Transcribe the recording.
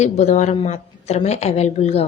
బుధవారం మాత్రమే అవైలబుల్గా.